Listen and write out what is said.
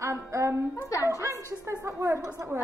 Not anxious, there's that word, what's that word?